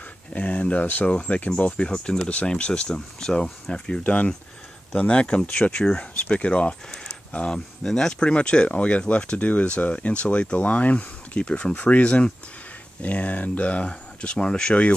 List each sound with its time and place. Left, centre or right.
0.3 s speech: left; by 4.0 s centre
4.0 s speech: left